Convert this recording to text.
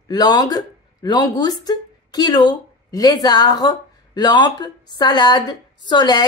Langue, langouste, kilo, lézard, lampe, salade, soleil.